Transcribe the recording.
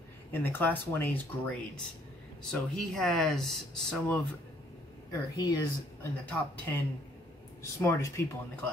In the Class 1A's grades. So he has he is in the top 10 smartest people in the class.